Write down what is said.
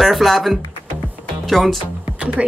Sarah Flavin Jones. I'm pretty